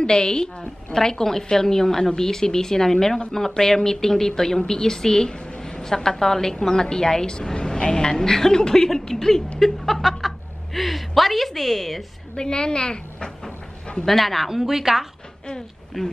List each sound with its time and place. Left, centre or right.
0.0 s a woman's voice: centre
12.4 s a sound: left
14.0 s speech: centre
14.5 s a woman's voice: centre
16.0 s speech: centre